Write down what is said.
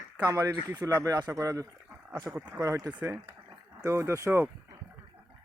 খামারের কিছু লাভের আশা করা হইতেছে। তো দর্শক।